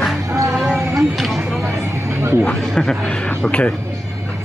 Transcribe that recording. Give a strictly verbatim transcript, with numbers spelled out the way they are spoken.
Ooh. Okay.